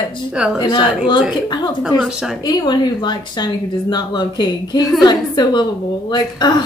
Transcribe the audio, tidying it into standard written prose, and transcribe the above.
I love SHINee too. I don't think there's anyone who likes SHINee who does not love King. King's like so lovable. Like,